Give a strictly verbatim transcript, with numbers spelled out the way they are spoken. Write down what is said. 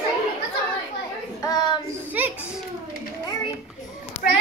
Um, six. Mary.